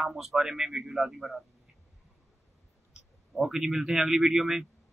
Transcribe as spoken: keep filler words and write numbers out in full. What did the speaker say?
हम उस बारे में वीडियो लाजमी बना देंगे। ओके जी, मिलते हैं अगली वीडियो में।